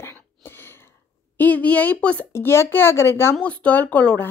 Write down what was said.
Y de ahí, pues, ya que agregamos todo el colorante,